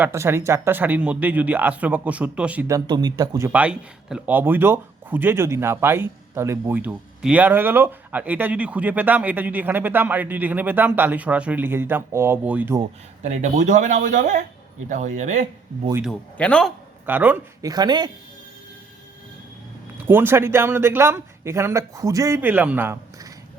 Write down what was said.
চারটা সারি, চারটা সারির মধ্যে যদি আশ্রয়বাক্য সত্য, সিদ্ধান্ত মিথ্যা খুঁজে পাই তাহলে অবৈধ, খুঁজে যদি না পাই তাহলে বৈধ। ক্লিয়ার হয়ে গেল? আর এটা যদি খুঁজে পেতাম, এটা যদি এখানে পেতাম, আর এটা যদি এখানে পেতাম, তাহলে সরাসরি লিখে দিতাম অবৈধ। তাহলে এটা বৈধ হবে না অবৈধ হবে? এটা হয়ে যাবে বৈধ। কেন? কারণ এখানে কোন সারিতে আমরা দেখলাম, এখানে আমরা খুঁজেই পেলাম না।